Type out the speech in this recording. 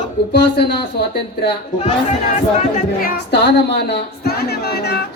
ಉಪಾಸನಾ ಸ್ವಾತಂತ್ರ್ಯ, ಉಪಾಸನಾ ಸ್ವಾತಂತ್ರ್ಯ, ಸ್ಥಾನಮಾನ, ಸ್ಥಾನಮಾನ.